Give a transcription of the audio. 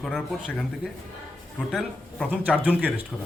করার পর সেখান থেকে টোটাল প্রথম চারজনকে অ্যারেস্ট করা।